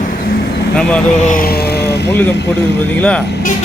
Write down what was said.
நம்ம அது முள்ளு கம்பி போட்டுக்குது பார்த்தீங்களா?